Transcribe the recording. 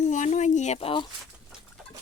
งัวน้อยเหยียบเอา